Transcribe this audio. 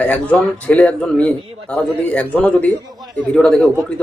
একজন ছেলে একজন মেয়ে, তারা যদি একজনও যদি এই ভিডিওটা দেখে উপকৃত।